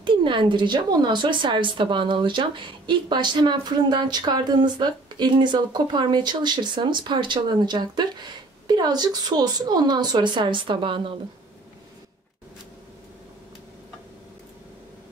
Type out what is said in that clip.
Dinlendireceğim. Ondan sonra servis tabağına alacağım. İlk başta hemen fırından çıkardığınızda elinize alıp koparmaya çalışırsanız parçalanacaktır. Birazcık soğusun. Ondan sonra servis tabağına alın.